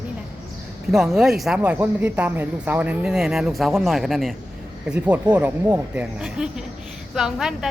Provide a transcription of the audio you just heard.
นี่แหละ พี่น้องเอ้ยอีก300คนมาที่ตามเห็นลูกสาวอันนั้นแน่ๆนะลูกสาวคนน้อยขนาดนี้ก็สิโพดโพดดอกม่วงบักแตงหลาย 2,000แต่